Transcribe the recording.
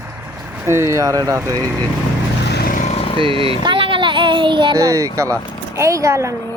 এই আর এটা আছে, এই যে এই এই। কালা কালা এই গেল। এই কালা। এই গেল।